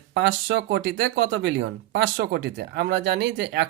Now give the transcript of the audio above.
500 কোটিতে কত বিলিয়ন? 500 কোটিতে আমরা জানি যে 1